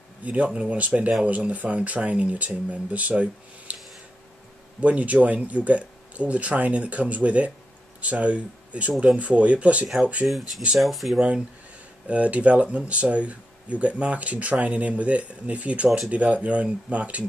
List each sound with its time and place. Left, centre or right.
0.2 s speech: right
4.7 s speech: right
10.2 s speech: centre
11.1 s speech: right